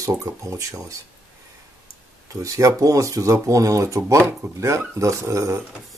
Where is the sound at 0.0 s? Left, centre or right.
Right.